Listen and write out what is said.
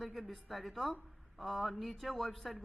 বিস্তারিত নিচে ওয়েবসাইট।